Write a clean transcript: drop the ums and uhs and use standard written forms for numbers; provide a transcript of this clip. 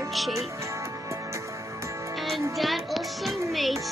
Shape. And Dad also made